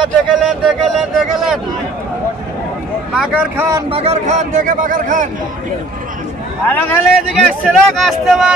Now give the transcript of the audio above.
দেখেলেন দেখেলেন দেখেলেন, বাগার খান বাগার খান, দেখে বাগার খান। ভালো খেলে এদিকে আসছে লোক, আসতে।